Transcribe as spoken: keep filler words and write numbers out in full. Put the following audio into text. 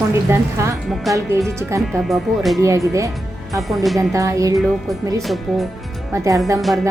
ಹಾಕೊಂಡಿದ್ದಂತಹ ಮುಕ್ಕಾಲು K G chicken ಕಬಾಬು ರೆಡಿಯಾಗಿದೆ. ಹಾಕ್ಕೊಂಡಿದ್ದಂತಹ ಎಳ್ಳು, ಕೊತ್ತಂಬರಿ ಸೊಪ್ಪು ಮತ್ತು ಅರ್ಧಂಬರ್ಧ.